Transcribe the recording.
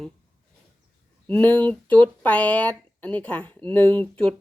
1.8 อันนี้ค่ะ